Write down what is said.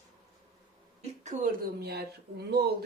İlk kıvırdığım yer unlu olduğu